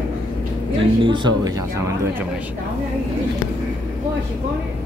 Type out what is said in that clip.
金绿色微小3万多就没。